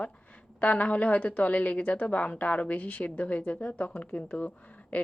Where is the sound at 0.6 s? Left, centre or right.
Left.